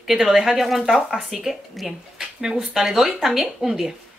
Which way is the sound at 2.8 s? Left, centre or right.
Centre.